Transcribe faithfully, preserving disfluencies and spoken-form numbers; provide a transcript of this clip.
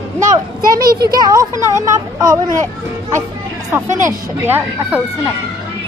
Now, Demi, if you get off and that in my... Oh, wait a minute. I, it's not finished yet. I thought it was finished.